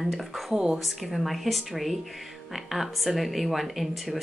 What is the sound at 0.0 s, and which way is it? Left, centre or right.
Speech, centre.